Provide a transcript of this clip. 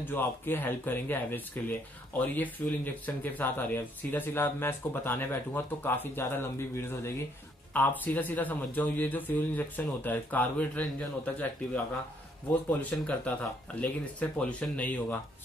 जो आपके हेल्प करेंगे एवरेज के लिए। और ये फ्यूल इंजेक्शन के साथ आ रही है। सीधा सीधा मैं इसको बताने बैठूंगा तो काफी ज्यादा लंबी वीडियो हो जाएगी। आप सीधा सीधा समझ जाओ, ये जो फ्यूल इंजेक्शन होता है, कार्बोरेटर इंजन होता है जो एक्टिवा का, वो पॉल्यूशन करता था, लेकिन इससे पॉल्यूशन नहीं होगा।